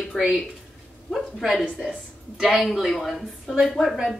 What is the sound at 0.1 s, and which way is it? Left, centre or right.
Speech, centre.